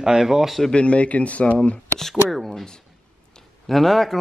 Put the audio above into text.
I've also been making some square ones. Now, I'm not going